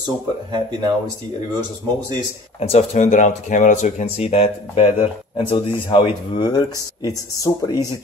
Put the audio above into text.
Super happy now with the reverse osmosis. And so I've turned around the camera so you can see that better. And so this is how it works. It's super easy.